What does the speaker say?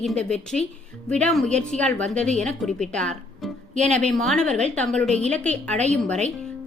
இந்த வெற்றி விடாமுயற்சியால் வந்தது என குறிப்பிட்டார். எனவே மாணவர்கள் தங்களுடைய இலக்கை அடையும் வரை